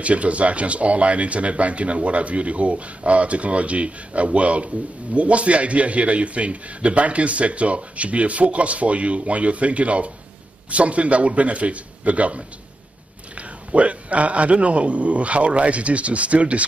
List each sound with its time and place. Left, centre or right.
0.0 s a man's voice: right
13.7 s a man's voice: right